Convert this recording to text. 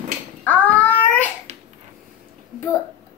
R. B.